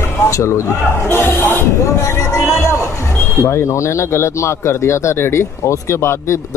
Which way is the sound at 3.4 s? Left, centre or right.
Left.